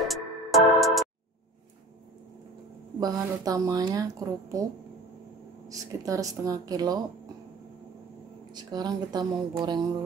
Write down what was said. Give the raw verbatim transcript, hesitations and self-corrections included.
Bahan utamanya kerupuk sekitar setengah kilo. Sekarang kita mau goreng dulu.